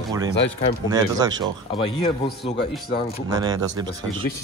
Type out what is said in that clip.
Problem. Sag ich kein Problem. Nee, das sag ich auch. Aber hier muss sogar ich sagen, guck mal, Nee, das das geht richtig.